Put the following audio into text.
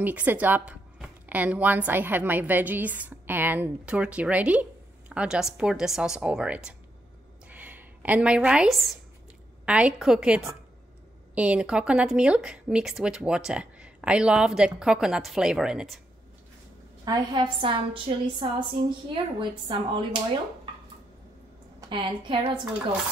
Mix it up, and once I have my veggies and turkey ready, I'll just pour the sauce over it. And my rice, I cook it in coconut milk mixed with water. I love the coconut flavor in it. I have some chili sauce in here with some olive oil, and carrots will go.